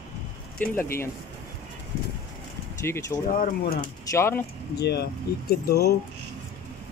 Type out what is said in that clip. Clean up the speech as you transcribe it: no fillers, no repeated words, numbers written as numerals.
تن لگیاں۔ ٹھیک ہے، چھوڑ۔ چار مہراں۔ چار نیں؟ جی ہاں، اک، دو۔